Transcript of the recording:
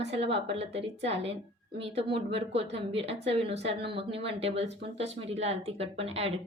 मसाला वापरला तरी चालेल. मी इथं मूठभर कोथिंबीर, चवीनुसार नमक आणि 1 टेबलस्पून काश्मीरी लाल तिखट पण ॲड.